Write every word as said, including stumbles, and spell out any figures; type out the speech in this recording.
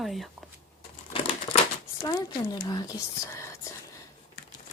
하려고. 슬라임 펜으로 하겠어요, 저는.